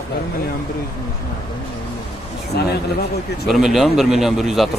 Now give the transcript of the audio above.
1 million 100 ming shunaqa. 1 million, 1 million 100 atrof.